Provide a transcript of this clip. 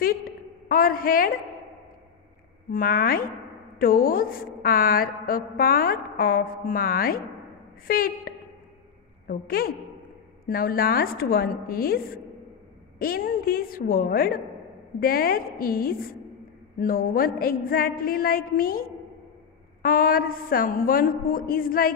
Feet or head? My toes are a part of my feet. Okay. Now last one is, in this world there is no one exactly like me or someone who is like.